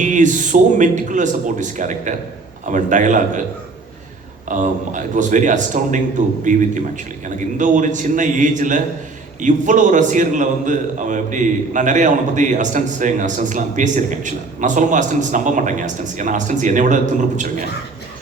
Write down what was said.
He is so meticulous about his character. அவன் dialogue, it was very astounding to be with him actually. எனக்கு இந்த ஒரு சின்ன ஏஜில் இவ்வளோ ரசிகர்களை வந்து அவன் எப்படி, நான் நிறைய அவனை பற்றி அசிஸ்டன்ட்ஸ், எங்கள் அசிஸ்டன்ஸ்லாம் பேசியிருக்கேன். ஆக்சுவலாக நான் சொல்லும்போது அசிஸ்டன்ஸ் நம்ப மாட்டாங்க அசிஸ்டன்ஸ். ஏன்னா அசிஸ்டன்ஸ் என்னை விட திமிரு பிடிச்சவங்க.